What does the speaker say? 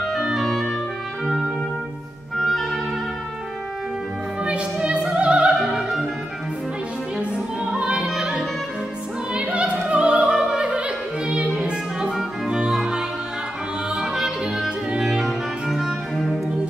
Weicht der Sorgen, weicht der Sorgen, seine Treue ist auf meine eingedenk. Und